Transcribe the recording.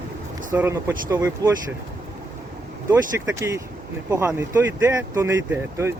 В сторону Почтової площі. Дощик такий непоганий. То йде, то не йде. То.